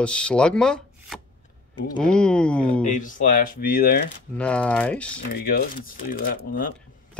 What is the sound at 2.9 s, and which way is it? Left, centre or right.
Speech, left.